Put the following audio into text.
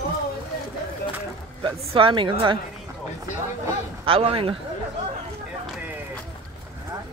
Suave, amigo, suave. Agua, amigo.